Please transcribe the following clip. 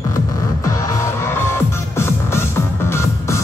(no speech)